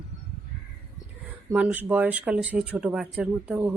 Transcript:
মানুষ বয়সকালে সেই ছোটো বাচ্চার মতো।